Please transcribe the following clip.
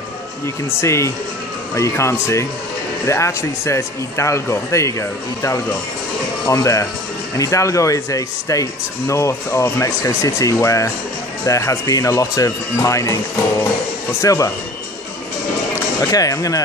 You can see, well, you can't see, but it actually says Hidalgo. There you go, Hidalgo on there. And Hidalgo is a state north of Mexico City where there has been a lot of mining for silver. Okay, I'm gonna